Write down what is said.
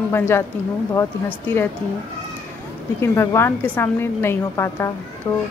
बन जाती हूँ, बहुत ही हंसती रहती हूँ, लेकिन भगवान के सामने नहीं हो पाता। तो।